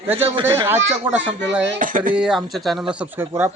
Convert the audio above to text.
त्याच्यामुळे आजचा कोटा संपलेला आहे. तरी आमच्या चॅनलला सबस्क्राईब करा.